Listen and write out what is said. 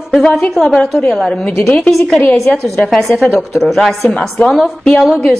müvafiq laboratoriyaların müdiri, fizika riyaziyyat üzrə fəlsəfə doktoru Rasim Aslanov, biologiya.